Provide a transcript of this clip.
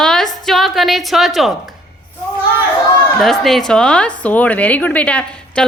10 ચોક અને 6 ચોક. 10 ને 6 16. Very good બેટા. ચલો.